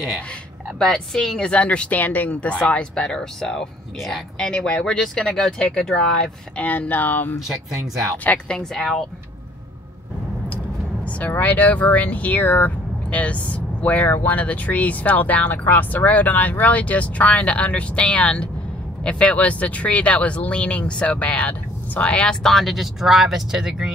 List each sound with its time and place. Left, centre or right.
0.7 s speech: centre
1.5 s speech: centre
6.6 s speech: left
8.5 s speech: centre
11.1 s speech: left; by 23.9 s centre